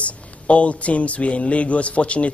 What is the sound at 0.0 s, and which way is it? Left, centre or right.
Speech, left.